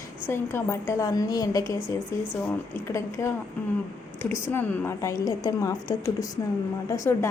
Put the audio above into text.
So ఇంకా బట్టలు అన్నీ ఎండకేసేసి, సో ఇక్కడ ఇంకా తుడుస్తున్నాను అనమాట. ఇల్లు అయితే మాఫ్తో తుడుస్తున్నాను అనమాట. సో.